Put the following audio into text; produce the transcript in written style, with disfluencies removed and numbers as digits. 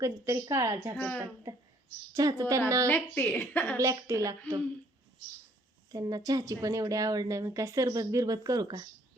कधीतरी काळा चहा पितात. चहाचं त्यांना black tea. Black tea लागतो त्यांना. चहाची पण एवढी आवड नाही. मग काय सरबत बिरबत करू का?